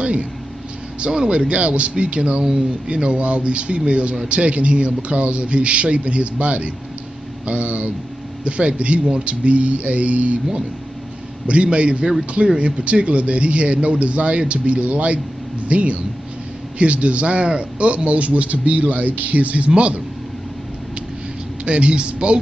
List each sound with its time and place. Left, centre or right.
0.0 s a man's voice: right
11.4 s a man's voice: right
21.6 s speech: right